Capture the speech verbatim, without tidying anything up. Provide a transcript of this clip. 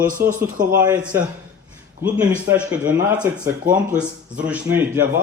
Пилосос тут ховається. Клубне містечко дванадцять — це комплекс зручний для вас.